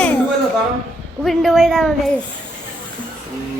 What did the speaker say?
ഉരുണ്ടുപോയതാണ് guys.